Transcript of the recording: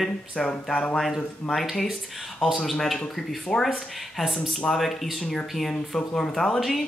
So that aligns with my tastes. Also, there's a magical creepy forest, has some Slavic Eastern European folklore mythology.